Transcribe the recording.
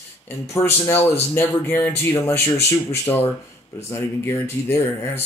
And personnel is never guaranteed unless you're a superstar, but it's not even guaranteed there.